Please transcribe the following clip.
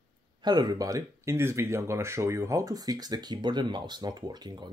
Hello everybody, in this video I'm gonna show you how to fix the keyboard and mouse not working on